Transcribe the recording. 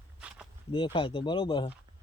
દેખાય તો બરોબર.